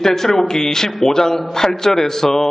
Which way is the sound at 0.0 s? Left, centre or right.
Centre.